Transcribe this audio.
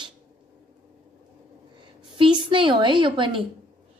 Fees नै हो है यो पनि।